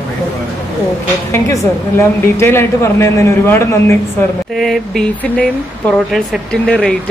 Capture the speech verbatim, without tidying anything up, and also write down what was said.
Okay, thank you sir. എല്ലാം detail ആയിട്ട് പറഞ്ഞു തന്നതിന് ഒരുപാട് നന്ദി സാർ. ബീഫിന്റെയും പൊറോട്ട സെറ്റിന്റെ റേറ്റ്.